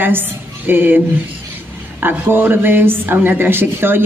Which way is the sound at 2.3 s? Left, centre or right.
Right.